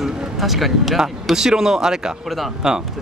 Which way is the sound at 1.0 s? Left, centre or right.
Centre.